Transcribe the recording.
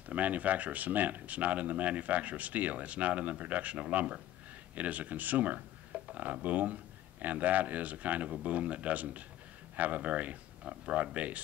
the manufacture of cement. It's not in the manufacture of steel. It's not in the production of lumber. It is a consumer boom, and that is a kind of a boom that doesn't have a very broad base.